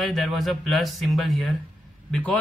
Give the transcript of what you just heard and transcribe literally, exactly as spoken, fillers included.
There was a plus symbol here. Because